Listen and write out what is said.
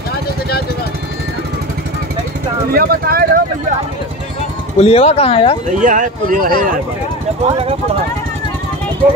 पुलिया बताए रहो भैया। पुलिया कहाँ है यार? भैया है पुलिया है।